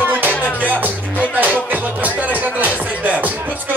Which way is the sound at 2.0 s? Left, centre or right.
Right.